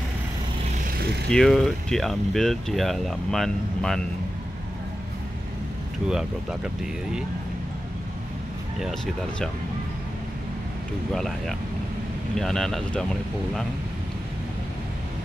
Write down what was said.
Video diambil di halaman MAN 2 Kota Kediri. Ya, sekitar jam 2 lah ya. Ini anak-anak sudah mulai pulang.